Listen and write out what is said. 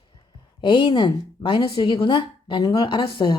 A는 마이너스 6이구나 라는 걸 알았어요.